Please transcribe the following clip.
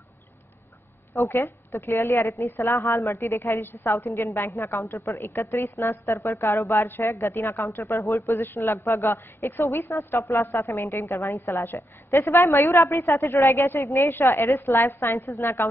Okay, તો clearly આ રીતની સલાહ હાલ મળતી દેખાઈ રહી છે. સાઉથ ઇન્ડિયન બેંકના કાઉન્ટર પર 31ના સ્તર પર કારોબાર છે. ગતિના કાઉન્ટર પર હોલ્ડ પોઝિશન લગભગ 120ના સ્ટોપ લોસ સાથે મેન્ટેન કરવાની સલાહ છે. તે સિવાય મયુર આપણી સાથે જોડાઈ ગયા છે. જિગ્નેશ, એરિસ લાઈફ સાયન્સીસના.